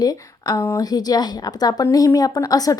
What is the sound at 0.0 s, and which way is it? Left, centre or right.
Speech, left.